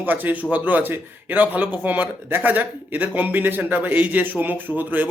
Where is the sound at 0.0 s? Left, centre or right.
Right.